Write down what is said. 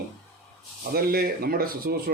അതല്ലേ നമ്മുടെ ശുശ്രൂഷ.